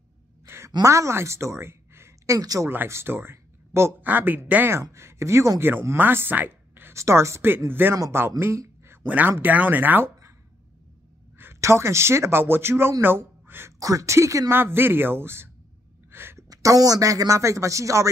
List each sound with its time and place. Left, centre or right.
0.8 s a woman's voice: right
2.3 s speech: right
2.7 s speech: right
4.9 s speech: right
7.9 s speech: right
8.4 s a sound: right
9.0 s speech: right
11.6 s speech: right
13.7 s speech: right
14.5 s speech: right
16.1 s a sound: right
16.3 s speech: right